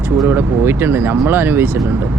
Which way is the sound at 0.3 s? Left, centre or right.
Right.